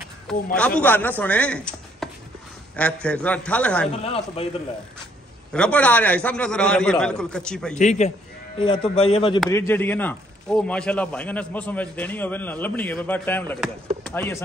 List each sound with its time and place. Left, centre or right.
0.6 s a man's voice: centre
4.0 s speech: left
5.5 s a man's voice: centre
7.7 s speech: left
9.5 s a man's voice: centre